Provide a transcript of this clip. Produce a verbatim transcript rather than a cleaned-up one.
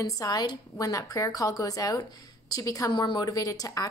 Inside when that prayer call goes out to become more motivated to act.